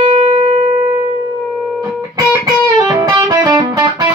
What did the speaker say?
(no speech)